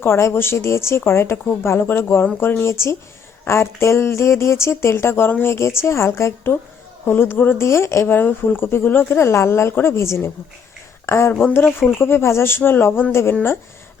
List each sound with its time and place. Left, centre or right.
0.0 s speech: left